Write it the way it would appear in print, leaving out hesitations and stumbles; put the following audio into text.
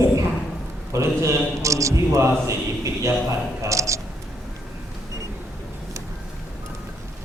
7 ค่ะ ขอเรียนเชิญคุณทิวาศรีปิยพันธ์ครับ